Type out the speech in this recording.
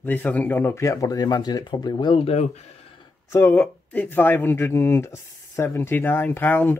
This hasn't gone up yet, but I imagine it probably will do. So it's £579.